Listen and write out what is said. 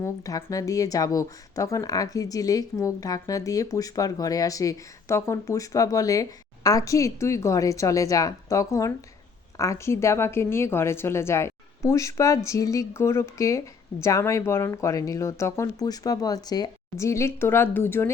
মুখ ঢাকনা দিয়ে যাব। তখন আখি ঝিলিক মুখ ঢাকনা দিয়ে পুষ্পার ঘরে আসে। তখন পুষ্পা বলে, আখি তুই ঘরে চলে যা। তখন আখি দেবাকে নিয়ে ঘরে চলে যায়। পুষ্পা ঝিলিক গৌরবকে জামাই বরণ করে নিল। তখন পুষ্পা বলছে, ঝিলিক তোরা দুজনে।